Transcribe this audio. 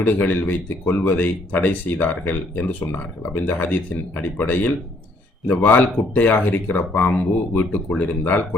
வீடுகளில் வைத்து கொல்வதை தடை செய்தார்கள் என்று சொன்னார்கள். அப்போ இந்த ஹதீஸின் அடிப்படையில் இந்த வால் குட்டையாக இருக்கிற பாம்பு வீட்டுக்குள் இருந்தால்